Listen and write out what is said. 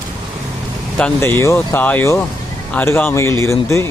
தந்தையோ தாயோ அருகாமையில் இருந்து.